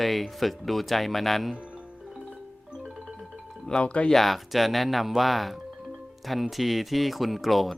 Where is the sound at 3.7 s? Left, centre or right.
Left.